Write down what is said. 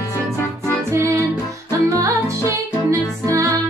Tin, a mother she could never stand.